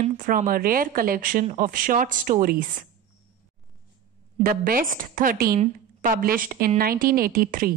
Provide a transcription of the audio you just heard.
From a rare collection of short stories, The Best 13, published in 1983.